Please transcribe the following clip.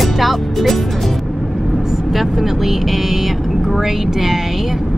Out for Christmas. It's definitely a gray day.